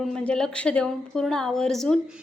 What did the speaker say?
म्हणजे लक्ष देऊन पूर्ण आवर्जून.